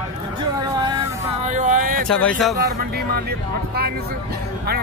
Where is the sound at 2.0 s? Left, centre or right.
Centre.